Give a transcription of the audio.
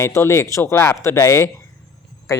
ตัวเลขโชคลาภตัวใด ก็